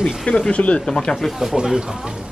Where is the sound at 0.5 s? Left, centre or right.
Left.